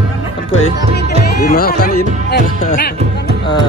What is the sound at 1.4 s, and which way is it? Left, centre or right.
Speech, left.